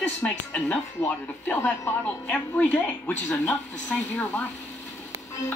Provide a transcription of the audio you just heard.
This makes enough water to fill that bottle every day, which is enough to save your life.